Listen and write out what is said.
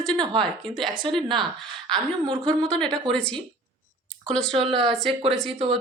জন্য হয়, কিন্তু অ্যাকচুয়ালি না। আমিও মূর্খর মতন এটা করেছি, কোলেস্টেরল চেক করেছি, তো।